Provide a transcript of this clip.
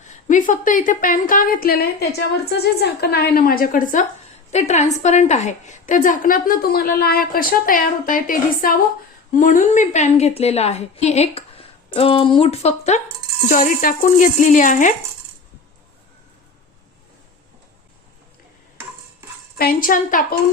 मी फक्त इथे पॅन का घेतलेलं आहे, त्याच्यावरचं जे झाकण आहे ना माझ्याकडचं ते ट्रान्सपरंट आहे. त्या झाकणातनं तुम्हाला लाह्या कशा तयार होत आहे ते दिसावं म्हणून मी पॅन घेतलेला आहे. एक मूठ फक्त ज्वारी टाकून घेतलेली आहे. पॅन छान तापवून.